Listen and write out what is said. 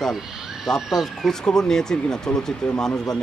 তো আপনার খোঁজ খবর নিয়েছেন কিনা চলচ্চিত্রের মানুষ বা?